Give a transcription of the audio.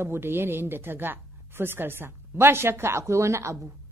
Saboda yanayin da ta ga fuskarsa. Ba shakka akwai wani abu.